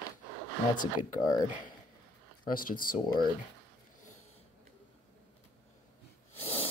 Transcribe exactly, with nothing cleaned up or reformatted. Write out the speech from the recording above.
That's a good card. Rusted Sword.